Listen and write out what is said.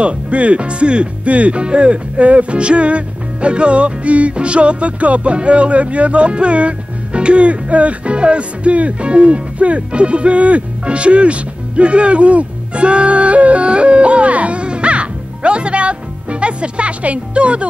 A, B, C, D, E, F, G, H, I, J, K, L, M, N, O, P, Q, R, S, T, U, V, W, X, Y, Z. Boa! Ah, Roosevelt, acertaste em tudo!